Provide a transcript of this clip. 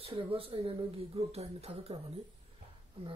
ꯁꯤꯂꯦꯕꯁ ꯑꯩꯅ ꯅꯣꯏꯒꯤ ꯒ꯭ꯔꯨꯞꯇ ꯑꯩꯅ ꯊꯥꯒꯠꯈ꯭ꯔꯕꯅꯤ꯫ ꯑꯗꯨꯅ।